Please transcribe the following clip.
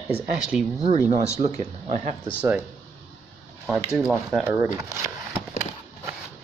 It's actually really nice looking, I have to say. I do like that already.